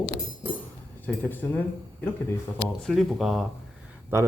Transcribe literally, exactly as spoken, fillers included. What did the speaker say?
저희 depth는 이렇게 돼 있어서 sleeve가 다른.